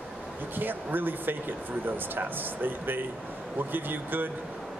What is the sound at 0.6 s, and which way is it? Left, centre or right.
A man's voice, right.